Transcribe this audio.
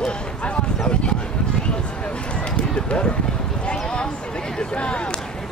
I lost a minute. You did better. I think you did better.